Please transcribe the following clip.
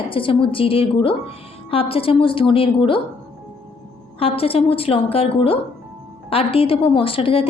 1 চা চামচ জিরের গুঁড়ো, হাফ চা চামচ ধনের গুঁড়ো, হাফ চা চামচ লঙ্কার গুঁড়ো, আর দিয়ে দেবো মশলাটা যাতে